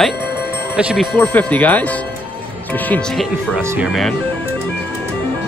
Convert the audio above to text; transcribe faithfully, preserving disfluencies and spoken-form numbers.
Right? That should be four fifty, guys. This machine's hitting for us here, man.